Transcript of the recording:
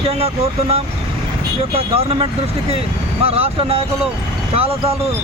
ముఖ్యంగా కోరుతున్నాం, ఈ యొక్క గవర్నమెంట్ దృష్టికి మా రాష్ట్ర నాయకులు చాలాసార్లు.